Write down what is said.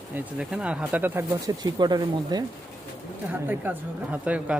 এই যে দেখেন, আর হাতাটা থাকবে হচ্ছে থ্রি কোয়ার্টারের মধ্যে, হাতায় কাজ হবে। হাতায় কাজ।